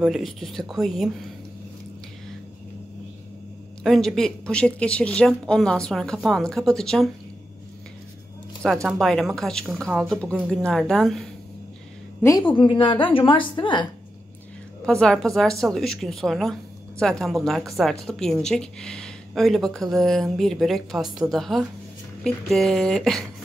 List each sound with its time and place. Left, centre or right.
0.0 s a woman's voice: centre
3.8 s a woman's voice: centre
8.8 s a woman's voice: centre
12.2 s a woman's voice: centre
14.9 s a woman's voice: centre